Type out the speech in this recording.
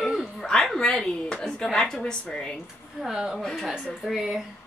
I'm ready. Let's go back to whispering. Oh, I'm gonna try. So 3.